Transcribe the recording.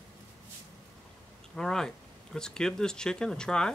All right, let's give this chicken a try.